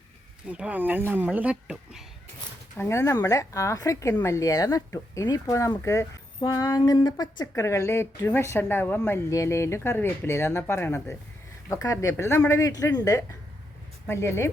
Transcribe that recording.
അപ്പോൾ അങ്ങനെ നമ്മൾ നട്ടു. അങ്ങനെ നമ്മൾ ആഫ്രിക്കൻ മല്ലിയില നട്ടു. ഇനിയിപ്പോൾ നമുക്ക് വാങ്ങുന്ന പച്ചക്കറികളിൽ ഏറ്റവും വിഷം ഉണ്ടാവുക മല്ലിയിലയിലും കറിവേപ്പിലയിലാണ് പറയണത്. അപ്പോൾ കറിവേപ്പില നമ്മുടെ വീട്ടിലുണ്ട്, മല്ലിയിലയും.